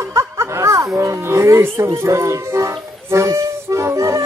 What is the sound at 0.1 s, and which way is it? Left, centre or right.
Music, right.